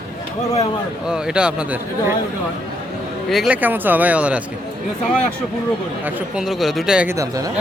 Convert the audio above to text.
আমার ভাই, আমার। ও, এটা আপনাদের? এটা হয়, ওটা হয়। এগুলা কেমন চাওয়া ভাই বাজারে আজকে? এটা চাওয়া 115 করে। 115 করে, দুইটা একই দাম, তাই না?